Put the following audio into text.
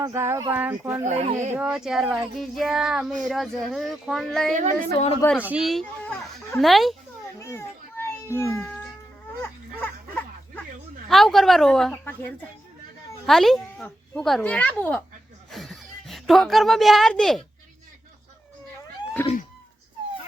ગાયો પાણ ખોન લઈને હેડ્યો, 4 વાગી ગયા. અમે રોજ ખોન લઈને સોણ ભરશી નહીં. આવું કરવા રોવા હાલી શું કરવું? ટોકરમાં બેહાર દે.